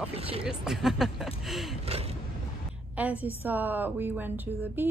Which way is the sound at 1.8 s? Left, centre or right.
Centre.